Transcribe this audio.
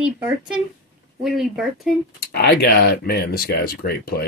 Burton. Willie Burton. I got, man, this guy's a great player.